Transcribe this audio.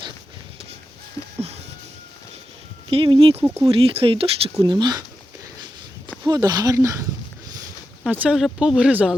Півні кукурікають, дощику нема. Погода гарна. А це вже пообгризали.